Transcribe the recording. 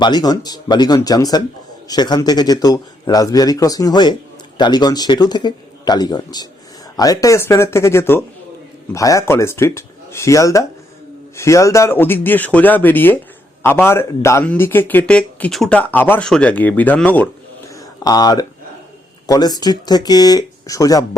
Ballygunge, Ballygunge junction, সেখান থেকে যেত রাসবিহারী ক্রসিং হয়ে টালিগঞ্জ সেতু থেকে টালিগঞ্জ। আরেকটা এসপ্ল্যানেড থেকে যেত ভায়া কলেজ স্ট্রিট, শিয়ালদা, শিয়ালদার ওদিক দিয়ে সোজা বেরিয়ে আবার ডান দিকে কেটে কিছুটা আবার সোজা গিয়ে বিধাননগর, আর কলেজ স্ট্রিট থেকে সোজা।